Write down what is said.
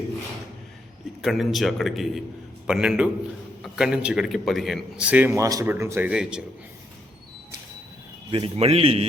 ఇక్కడి నుంచి అక్కడికి 12, అక్కడి నుంచి ఇక్కడికి 15. Same master bedroom సైజే ఇచ్చారు. దీనికి మళ్ళీ.